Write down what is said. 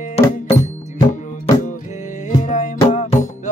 तिम्रो त्यो हेराइमा।